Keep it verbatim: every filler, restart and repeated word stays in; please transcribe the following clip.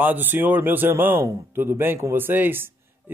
Paz do Senhor, meus irmãos, tudo bem com vocês?